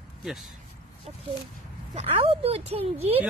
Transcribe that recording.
Yes. Okay. So I will do a 10 G.